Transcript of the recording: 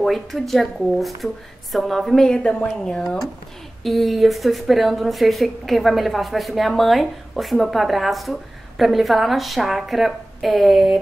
8 de agosto, são 9:30 da manhã e eu estou esperando, não sei se quem vai me levar, se vai ser minha mãe ou se meu padrasto, pra me levar lá na chácara.